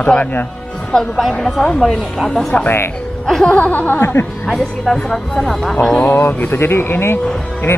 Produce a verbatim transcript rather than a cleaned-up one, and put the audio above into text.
Aturannya. Kalau bapaknya penasaran boleh naik ke atas, Pak. Capek. Ada sekitar seratusan lah, Pak. Oh, gitu. Jadi ini ini.